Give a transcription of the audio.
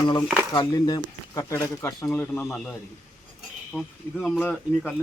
കല്ലിന്റെയും കട്ടയുടെയൊക്കെ കഷ്ണങ്ങൾ ഇടുന്നത് നല്ലതായിരിക്കും. അപ്പം ഇത് നമ്മൾ ഇനി കല്ല്.